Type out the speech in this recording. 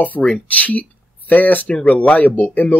Offering cheap, fast, and reliable